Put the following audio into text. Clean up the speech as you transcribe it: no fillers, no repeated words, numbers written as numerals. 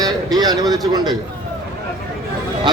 D അനുവദിച്ചുകൊണ്ട്.